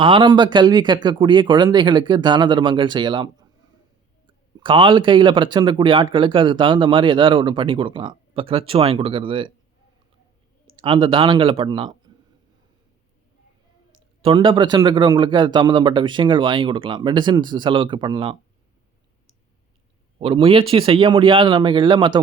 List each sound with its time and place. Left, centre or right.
0.0 s speech: right
4.3 s speech: right
10.8 s speech: right
14.2 s speech: right
20.1 s speech: right